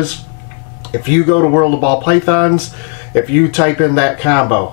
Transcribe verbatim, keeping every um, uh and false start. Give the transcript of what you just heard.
If you go to World of Ball Pythons, if you type in that combo,